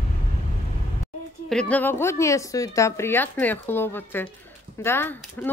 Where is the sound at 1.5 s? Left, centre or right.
Centre.